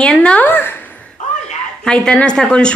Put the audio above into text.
Aitana está con su